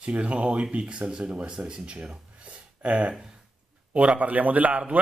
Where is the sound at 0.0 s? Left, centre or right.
Right.